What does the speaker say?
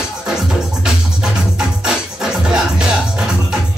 Ya, ya.